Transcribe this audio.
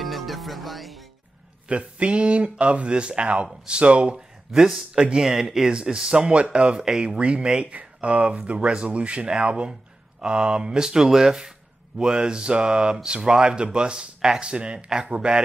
The theme of this album. So this, again, is somewhat of a remake of the Resolution album. Mr. Lif was survived a bus accident, acrobatic.